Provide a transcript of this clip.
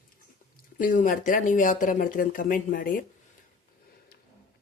ನೀವು ಮಾಡ್ತೀರಾ? ನೀವು ಯಾವ ಥರ ಮಾಡ್ತೀರಾ ಅಂತ ಕಮೆಂಟ್ ಮಾಡಿ.